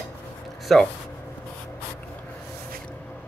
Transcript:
So.